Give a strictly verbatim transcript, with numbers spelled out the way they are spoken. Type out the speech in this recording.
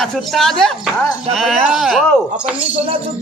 சுத்தாது. ஓ. அப்ப நீ சொன்னா.